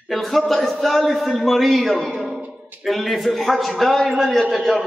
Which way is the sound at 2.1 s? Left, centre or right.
Right.